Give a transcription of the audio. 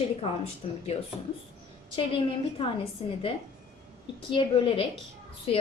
Çelik almıştım biliyorsunuz. Çeliğimin bir tanesini de ikiye bölerek suya